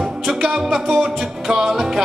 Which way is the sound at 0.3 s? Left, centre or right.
Centre.